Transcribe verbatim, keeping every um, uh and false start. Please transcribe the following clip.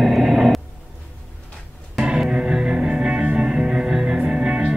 (no speech)